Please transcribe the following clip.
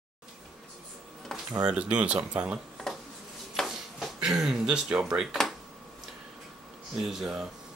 Alright, it's doing something finally. This jailbreak is